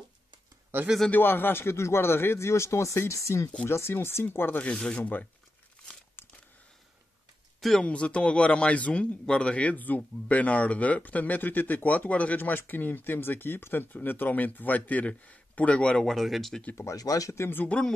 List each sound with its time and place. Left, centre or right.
1.1 s speech: left
3.6 s speech: left
4.9 s speech: left
6.2 s a sound: left
7.8 s speech: left
12.4 s speech: left
16.1 s speech: centre
16.7 s speech: left
17.7 s speech: left